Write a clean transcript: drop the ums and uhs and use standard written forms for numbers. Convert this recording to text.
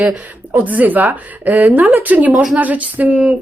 Odzywa. No ale czy nie można żyć z tym